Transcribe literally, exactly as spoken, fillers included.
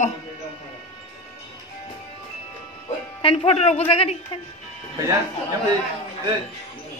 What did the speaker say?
Tani photo rok buja gadi.